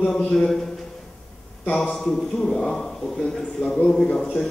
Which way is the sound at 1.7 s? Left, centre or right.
Centre.